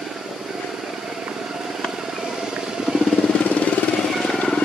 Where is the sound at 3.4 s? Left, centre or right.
Left.